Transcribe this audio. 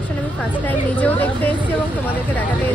আমি first time নিজেও দেখতে এসেছি এবং তোমাদেরকে দেখাতে।